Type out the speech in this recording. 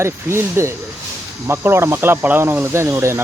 Field மக்களோட மக்களாக பழகுனவங்களுக்கு தான் இதனுடைய.